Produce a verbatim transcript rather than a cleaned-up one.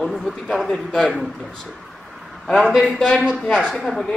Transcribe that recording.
অনুভূতিটা আমাদের হৃদয়ের মধ্যে আসে, আর আমাদের হৃদয়ের মধ্যে আসে না বলে।